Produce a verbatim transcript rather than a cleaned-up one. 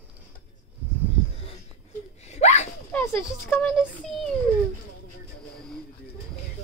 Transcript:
Yeah, so she's coming to see you.